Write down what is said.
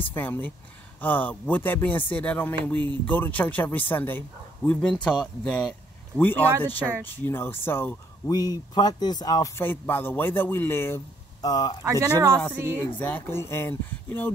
Family. With that being said, that don't mean we go to church every Sunday. We've been taught that we are the church, you know, so we practice our faith by the way that we live, our generosity, exactly, and, you know,